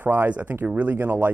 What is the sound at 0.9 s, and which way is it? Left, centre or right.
Speech, right.